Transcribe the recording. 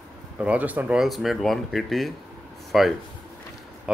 Rajasthan Royals made 185.